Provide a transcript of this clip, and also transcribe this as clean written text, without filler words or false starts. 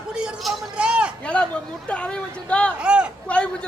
குடி எடுத்து பாம்பன்ற. ஏன்னா முட்டை அவை வச்சுட்டா கோழி குஞ்சு.